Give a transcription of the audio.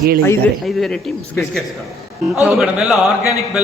ಹೇಳಿದ್ದಾರೆ. ಐದು ವೆರೈಟಿ ಬಿಸ್ಕೆಟ್ಸ್ಗಳು. ಹೌದು ಮೇಡಮ್, ಎಲ್ಲ ಆರ್ಗ್ಯಾನಿಕ್.